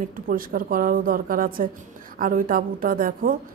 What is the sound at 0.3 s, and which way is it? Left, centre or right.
A woman's voice, right.